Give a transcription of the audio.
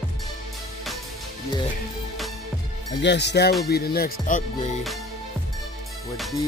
Yeah, I guess that would be the next upgrade. Would be